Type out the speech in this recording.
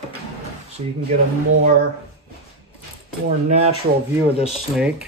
So you can get a more natural view of this snake.